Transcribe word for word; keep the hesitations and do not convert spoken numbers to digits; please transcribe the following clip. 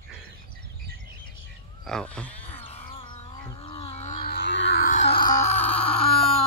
เอาเอา